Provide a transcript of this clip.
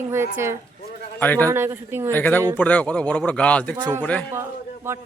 হয়েছে। আর এটা মহানায়কের শুটিং হয়েছে। এখানে দেখো, উপরে দেখো কত বড় বড় গাছ দেখছো উপরে। বট।